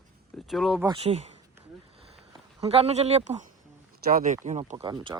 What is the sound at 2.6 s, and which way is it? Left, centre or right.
Speech, centre.